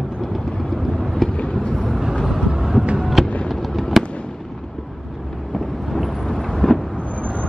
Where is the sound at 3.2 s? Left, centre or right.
Left.